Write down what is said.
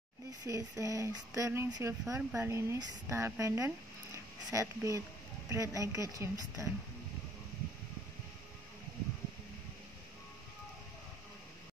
This is a sterling silver Balinese style pendant set with red agate gemstone.